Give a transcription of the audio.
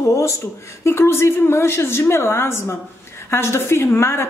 Rosto, inclusive manchas de melasma. Ajuda a firmar a